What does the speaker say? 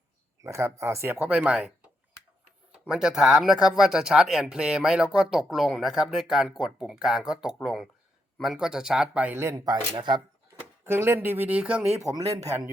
นะครับเสียบเข้าไปใหม่ มันจะถามนะครับว่าจะ charge and play ไหมเราก็ตกลงนะครับ ด้วยการกดปุ่มกลางก็ตกลง มันก็จะชาร์จไปเล่นไปนะครับ เครื่องเล่น DVD เครื่องนี้ผมเล่นแผ่น